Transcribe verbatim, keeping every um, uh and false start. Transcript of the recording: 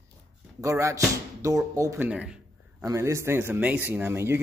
Garage door opener. I mean, this thing is amazing. I mean, you